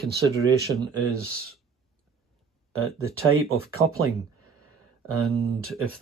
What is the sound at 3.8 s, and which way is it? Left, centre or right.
Speech, right.